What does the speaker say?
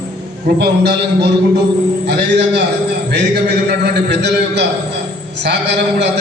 కృప ఉండాలని కోరుకుంటూ, అదేవిధంగా వేదిక మీద ఉన్నటువంటి పెద్దల యొక్క సహకారం కూడా.